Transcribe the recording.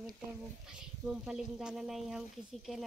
बेटे मूंगफली, मूंगफली में दाना नहीं, हम किसी के।